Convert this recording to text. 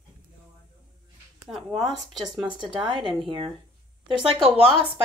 That wasp just must have died in here. There's like a wasp.